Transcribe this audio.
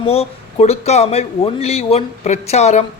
கொடுக்காமல் only one பிரச்சாரம்.